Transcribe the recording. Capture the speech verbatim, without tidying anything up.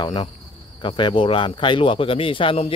เนาะกาแฟโบราณไข่ลวกเพื่อก็มีชานม